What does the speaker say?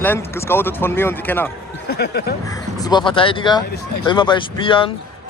Talent, gescoutet von mir und die Kenner. Super Verteidiger, immer bei Spielern.